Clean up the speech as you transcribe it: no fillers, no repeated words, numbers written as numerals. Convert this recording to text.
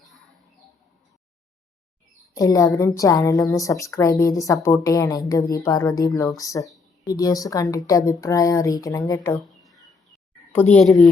എല്ലാവരും ചാനലൊന്ന് സബ്സ്ക്രൈബ് ചെയ്ത് സപ്പോർട്ട് ചെയ്യണേ. ഗൗരി പാർവതി വ്ലോഗ്സ്. വീഡിയോസ് കണ്ടിട്ട് അഭിപ്രായം അറിയിക്കണം കേട്ടോ. പുതിയൊരു.